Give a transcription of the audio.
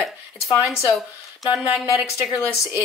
It's fine. So non-magnetic stickerless